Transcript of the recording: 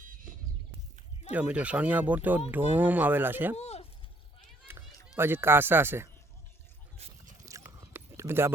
જો મિત્રો, સણિયા બોર તો ધૂમ આવેલા છે, પછી કાસા છે. તો મિત્રો.